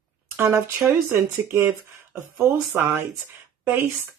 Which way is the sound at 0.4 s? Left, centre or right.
Right.